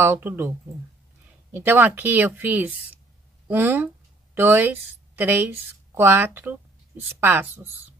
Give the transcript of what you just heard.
Alto duplo. Então aqui eu fiz 1, 2, 3, 4 espaços.